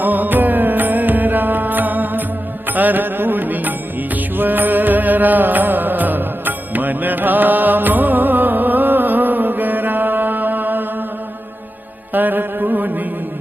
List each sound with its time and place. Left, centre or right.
0.0 s music: right
12.1 s music: right